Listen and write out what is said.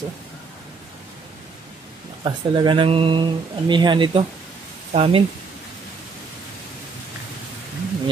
Lakas talaga ng amihan nito sa amin.